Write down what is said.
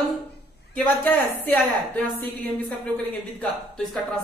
के बाद क्या है, से आया है, तो यहाँ से के लिए हम किसका प्रयोग करेंगे, विद का। तो इसका।